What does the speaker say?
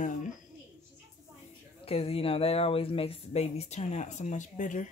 Because, you know, that always makes babies turn out so much better.